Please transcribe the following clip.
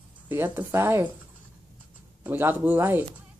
We got the fire. And we got the blue light.